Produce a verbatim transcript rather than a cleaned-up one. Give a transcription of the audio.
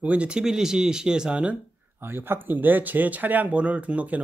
이거 이제 티빌리시 시에서 하는 어, 이 parking 내 제 차량 번호를 등록해.